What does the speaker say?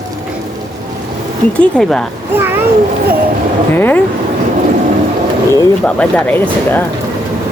তুমি কি খাইবা? হ্যাঁ, এই বাবা দাঁড়াই গেছে গা।